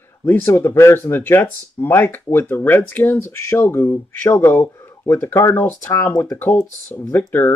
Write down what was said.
Lisa with the Bears and the Jets. Mike with the Redskins. Shogo with the Cardinals. Tom with the Colts. Victor